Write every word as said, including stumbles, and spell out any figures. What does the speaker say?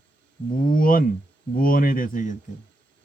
무언, 무언에 대해서 얘기할게요.